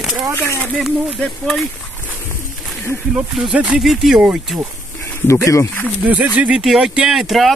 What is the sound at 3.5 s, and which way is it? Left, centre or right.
Speech, centre.